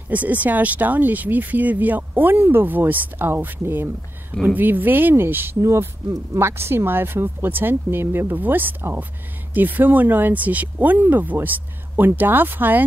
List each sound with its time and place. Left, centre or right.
0.1 s speech: right
5.6 s speech: right